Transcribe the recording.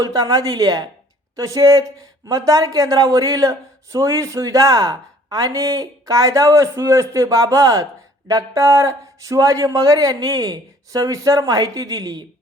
बोलताना दिली आहे. तसेच मतदान केंद्रावरील सोयी सुविधा आणि कायदा व सुव्यवस्थेबाबत डॉक्टर शिवाजी मगर यांनी सविस्तर माहिती दिली.